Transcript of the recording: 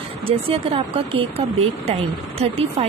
जैसे अगर आपका केक का बेक टाइम 35